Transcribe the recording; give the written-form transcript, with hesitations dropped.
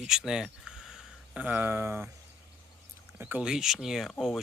Екологічні овочі.